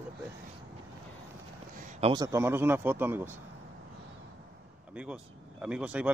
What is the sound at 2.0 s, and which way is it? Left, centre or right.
Speech, centre.